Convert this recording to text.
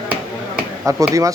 আর প্রতি মাস।